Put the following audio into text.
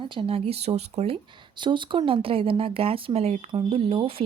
ಚೆನ್ನಾಗಿ ಸೋಸ್ಕೊಳ್ಳಿ. ಸೋಸ್ಕೊಂಡ ನಂತರ ಇದನ್ನು ಗ್ಯಾಸ್ ಮೇಲೆ ಇಟ್ಕೊಂಡು ಲೋ.